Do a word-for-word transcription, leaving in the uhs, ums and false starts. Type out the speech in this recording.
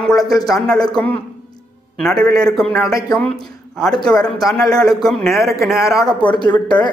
அங்குலத்தில் சன்னலுக்கும் நடுவில் இருக்கும் நடைக்கும் அடுத்து வரும் சன்னல்களுக்கும் நேருக்கு நேராக பொருத்திவிட்டு.